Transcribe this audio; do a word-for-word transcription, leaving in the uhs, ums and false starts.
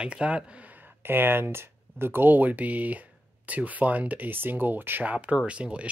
Like that. And the goal would be to fund a single chapter or single